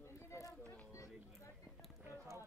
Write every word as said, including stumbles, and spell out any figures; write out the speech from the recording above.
Rispetto le linee.